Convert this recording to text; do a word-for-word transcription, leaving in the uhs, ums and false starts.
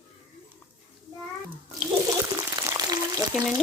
ఓకేనండి.